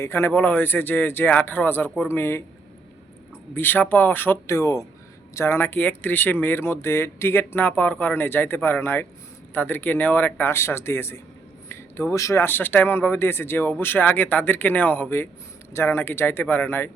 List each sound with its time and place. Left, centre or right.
0.0 s speech: left
0.3 s speech: left
3.5 s speech: left
4.4 s speech: left
5.5 s speech: left
10.5 s speech: left
12.4 s speech: left